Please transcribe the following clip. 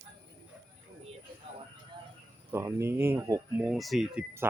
ตอนนี้6:43